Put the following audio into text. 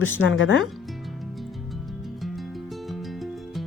చూపిస్తున్నాను కదా.